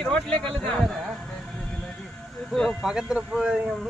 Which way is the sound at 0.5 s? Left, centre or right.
Centre.